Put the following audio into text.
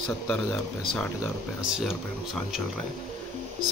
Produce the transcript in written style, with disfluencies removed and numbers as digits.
70,000 रुपये, 60,000 रुपये, 80,000 रुपये का नुकसान चल रहा है।